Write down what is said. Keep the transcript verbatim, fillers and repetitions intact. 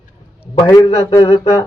बाहेर जाता जाता.